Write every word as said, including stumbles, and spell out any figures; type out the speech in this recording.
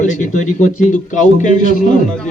Already তৈরি করছি। কিন্তু কাউকে আমি শুনলাম না যে।